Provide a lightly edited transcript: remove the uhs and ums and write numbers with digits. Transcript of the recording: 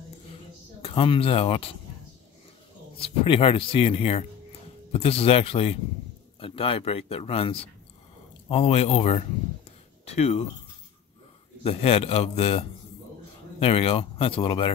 comes out. It's pretty hard to see in here, but this is actually a die break that runs all the way over to the head of the, there we go, that's a little better.